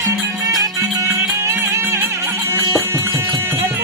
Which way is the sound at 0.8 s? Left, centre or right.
Right.